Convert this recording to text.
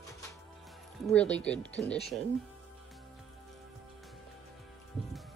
Really good condition.